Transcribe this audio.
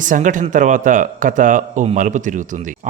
సంఘటన తర్వాత కథ ఓ మలుపు తిరుగుతుంది.